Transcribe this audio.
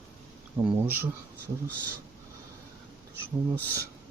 А може зараз. Що у нас?